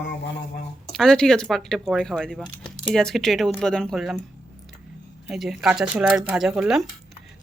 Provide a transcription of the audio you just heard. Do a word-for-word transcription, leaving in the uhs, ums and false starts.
আচ্ছা ঠিক আছে, পাখিটা পরে খাওয়াই দিবা। এই যে আজকে ট্রেটা উদ্বোধন করলাম, এই যে কাঁচা ছোলার ভাজা করলাম।